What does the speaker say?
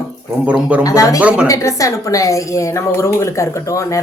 ரொம்ப ரொம்ப ரொம்ப ரொம்ப ரொம்ப அதாவது இந்த ட்ரெஸ் அனுப்புன நம்ம உறவுகளுக்கா இருக்கட்டும்.